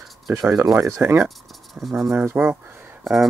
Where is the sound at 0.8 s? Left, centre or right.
Right.